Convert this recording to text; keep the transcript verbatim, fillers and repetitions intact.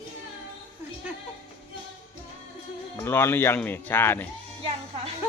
มันร้อนหรือยังนี่ ชานี่ ยังค่ะ